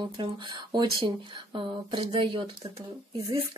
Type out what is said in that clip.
Прям очень придает вот эту изысканность.